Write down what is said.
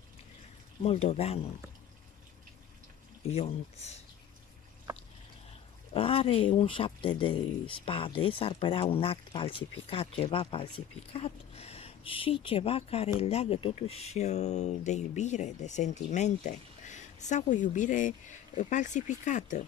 Moldoveanu Ionț are un 7 de spade, s-ar părea un act falsificat, ceva falsificat și ceva care leagă totuși de iubire, de sentimente sau o iubire falsificată.